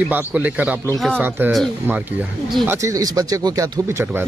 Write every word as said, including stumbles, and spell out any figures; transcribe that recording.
बात को लेकर आप लोगों के हाँ, साथ मार किया है। जी। अच्छा, इस बच्चे को क्या थूक भी चटवाया?